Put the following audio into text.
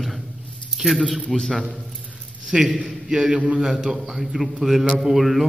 Chiedo scusa se ieri ho mandato al gruppo dell'Apollo.